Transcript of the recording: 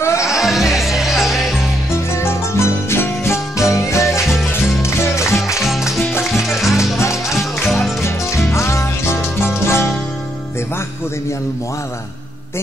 Debajo de mi almohada.